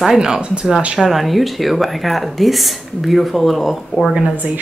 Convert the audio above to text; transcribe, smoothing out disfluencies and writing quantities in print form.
Side note, since we last chatted on YouTube, I got this beautiful little organization.